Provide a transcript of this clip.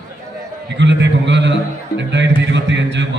ഇക്കൊല്ലത്തെ പൊങ്കാല 2025.